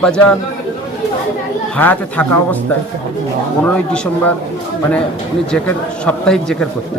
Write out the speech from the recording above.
বাজান হায়াতে থাকা অবস্থায় 15ই ডিসেম্বর মানে উনি জেকের সাপ্তাহিক জেকের করতেন।